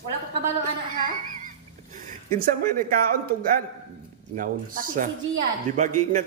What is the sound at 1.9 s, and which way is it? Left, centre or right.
Speech, right.